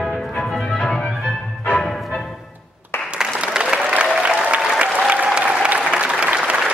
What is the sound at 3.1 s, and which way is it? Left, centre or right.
Applause, centre.